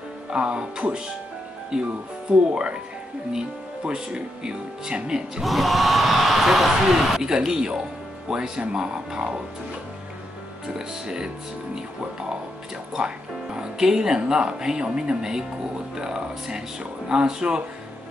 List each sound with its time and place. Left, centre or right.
0.3 s speech: right
5.4 s speech: centre
10.7 s speech: centre
13.6 s speech: centre